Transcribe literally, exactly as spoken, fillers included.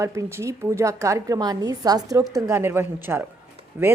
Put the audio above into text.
సమర్పించి పూజా కార్యక్రమాన్ని శాస్త్రోక్తంగా నిర్వహించారు.